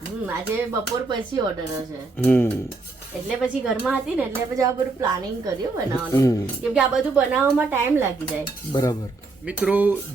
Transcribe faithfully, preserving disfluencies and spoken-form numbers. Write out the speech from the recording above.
હમ આજે બપોર પછી ઓર્ડર હશે. હમ એટલે પછી ઘરમાં હતી ને, એટલે પછી આ બધું પ્લાનિંગ કર્યું બનાવવાનું, કેમ કે આ બધું બનાવવામાં ટાઈમ લાગી જાય. બરાબર. મિત્રો.